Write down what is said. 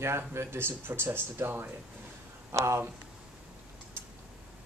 Yeah, this is protest to die.